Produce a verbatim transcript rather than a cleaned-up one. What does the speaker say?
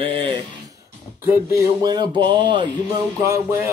Could be a winner, boy. You move quite well.